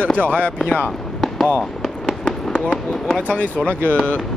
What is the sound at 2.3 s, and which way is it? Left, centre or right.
Fireworks, left.